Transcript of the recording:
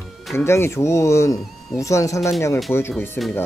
굉장히 좋은 우수한 산란량을 보여주고 있습니다.